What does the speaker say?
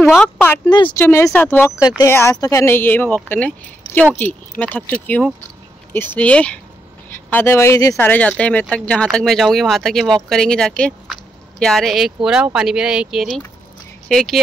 Walk partners जो मेरे साथ वॉक करते हैं, आज तो खैर नहीं गई मैं वॉक करने क्योंकि मैं थक चुकी हूँ, इसलिए अदरवाइज़ ये सारे जाते हैं मेरे तक, जहाँ तक मैं जाऊँगी वहाँ तक ये वॉक करेंगे जाके। यार एक पूरा वो पानी पी रहा है, एक ये रही, एक ये।